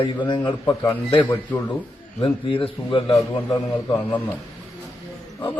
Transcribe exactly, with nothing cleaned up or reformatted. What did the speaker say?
ഇവനെ നിങ്ങളിപ്പോൾ കണ്ടേ പറ്റുള്ളൂ, ഇവൻ തീരെ സുഖമല്ല, അതുകൊണ്ടാണ് നിങ്ങൾ കാണണമെന്നാണ്. അപ്പൊ.